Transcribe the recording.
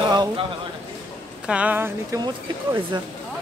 Carne, tem um monte de coisa.